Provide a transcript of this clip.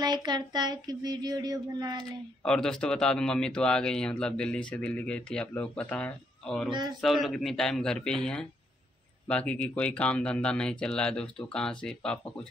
नहीं करता है कि वीडियो वीडियो बना ले। और दोस्तों बता दूं, मम्मी तो आ गई है, मतलब दिल्ली से, दिल्ली गई थी, आप लोगों को पता है। और सब लोग इतनी टाइम घर पे ही हैं, बाकी की कोई काम धंधा नहीं चल रहा है दोस्तों। कहाँ से पापा कुछ।